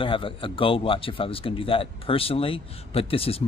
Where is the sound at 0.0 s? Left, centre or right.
Left.